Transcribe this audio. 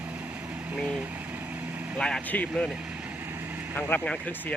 มีหลายอาชีพเลยนี่ ทั้งรับงานเครื่องเสียง